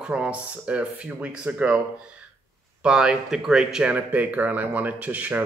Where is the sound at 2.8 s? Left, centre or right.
Centre.